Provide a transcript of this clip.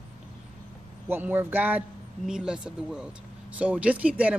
Want more of God, need less of the world. So just keep that in